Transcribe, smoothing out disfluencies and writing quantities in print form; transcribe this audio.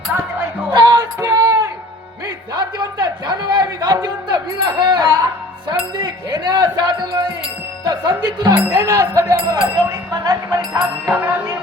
जाते. मी जातीवंत दानव आहे, मी जातीवंत वीर आहे. संधी घेण्यासाठी नाही तर संधी तुला देण्यासाठी आलोय. एवढीच मनाची परीक्षा.